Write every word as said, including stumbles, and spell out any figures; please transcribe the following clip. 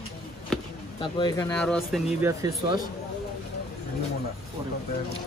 তারপর এখানে আরো আছে Nivea face wash.